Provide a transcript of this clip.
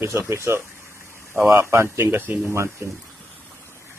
Besok-besok bawa pancing ke sini mancing.